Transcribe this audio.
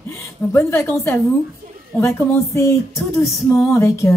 Donc bonnes vacances à vous. On va commencer tout doucement avec